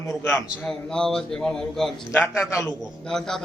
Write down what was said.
તમારું ગામ છે? હા, લાવાસ ભેમાળ મારું ગામ છે. દાંતા તાલુકો. દાંતા.